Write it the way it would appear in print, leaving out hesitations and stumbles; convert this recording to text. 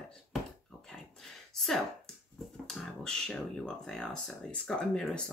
Okay, so I will show you what they are. So it's got a mirror, so